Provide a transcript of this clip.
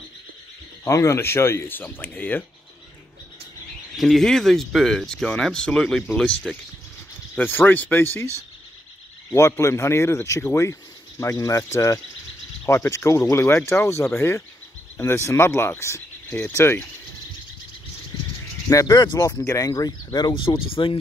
I'm going to show you something here. Can you hear these birds going absolutely ballistic? There's three species. White-plumed honeyeater, the chickawee, making that high-pitched call, the willy wagtails over here. And there's some mudlarks here too. Now, birds will often get angry about all sorts of things.